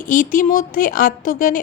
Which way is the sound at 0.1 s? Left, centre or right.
Left.